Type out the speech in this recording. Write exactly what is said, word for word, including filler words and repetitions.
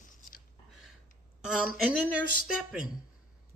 Um, and then there's stepping.